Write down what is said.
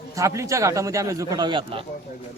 थापलीच्या घाटामध्ये आम्ही जो खटाव घातला.